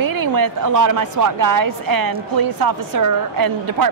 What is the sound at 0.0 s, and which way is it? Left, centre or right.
A woman's voice, right.